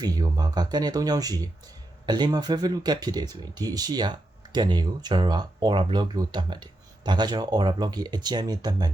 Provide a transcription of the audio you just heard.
ဗီဒီယိုမှာက candle ၃ချောင်းရှိတယ်အလယ်မှာ fair value gap ဖြစ်တယ်ဆိုရင်ဒီအရှေ့က candle ကိုကျွန်တော်တို့က order block လို့သတ်မှတ်တယ်ဒါကကျွန်တော် order block ရဲ့အကြမ်းဖျင်းသတ်မှတ်။